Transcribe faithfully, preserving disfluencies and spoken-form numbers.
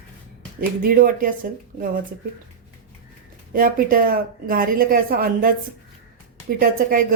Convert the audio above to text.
एक दीड वाटी असेल गव्हाचं पीठ. या पिठा घारीला काय असा अंदाज पिठाचा काय.